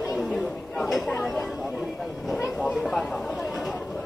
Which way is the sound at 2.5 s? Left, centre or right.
Centre.